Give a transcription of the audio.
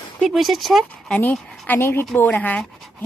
พิทบูชัดๆ อันนี้พิทบูนะคะ